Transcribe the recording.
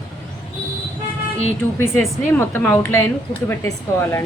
ఈ 2 పీసెస్ని మొత్తం అవుట్లైన్ కుట్టు పెట్టేసుకోవాలండి.